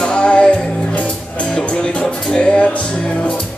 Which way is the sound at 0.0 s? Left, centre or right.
Centre.